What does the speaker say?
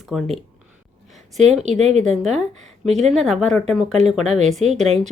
Same ఇదే విధంగా మిగిలిన రవ్వ రొట్టె ముక్కల్ని కూడా వేసి గ్రైండ్.